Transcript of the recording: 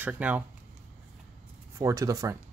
Trick now. 4 to the front.